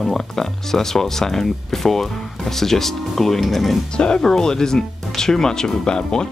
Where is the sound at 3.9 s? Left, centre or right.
Left.